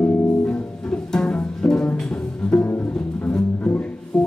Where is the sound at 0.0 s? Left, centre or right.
Centre.